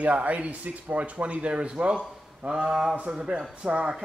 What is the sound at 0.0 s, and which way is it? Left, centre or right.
A man's voice, right.